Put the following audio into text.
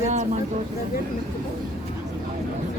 Ja, man sollte.